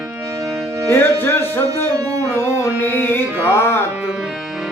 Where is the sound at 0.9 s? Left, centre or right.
Left.